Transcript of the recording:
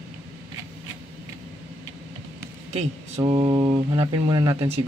Okay, so hanapin muna natin si